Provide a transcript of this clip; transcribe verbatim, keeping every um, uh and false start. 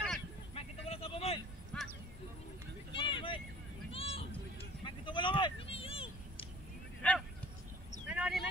Mat, kita bola siapa, Mat? Mat, kita bola, Mat. Mat, kita bola, Mat.